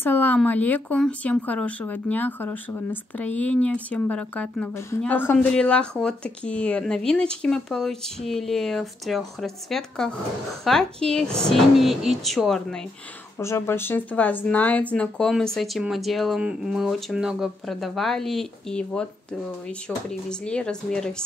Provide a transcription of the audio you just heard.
Салам алейкум, всем хорошего дня, хорошего настроения, всем баракатного дня. Алхамдулиллах, вот такие новиночки мы получили в трех расцветках: хаки, синий и черный. Уже большинство знает, знакомы с этим моделом, мы очень много продавали, и вот еще привезли размеры.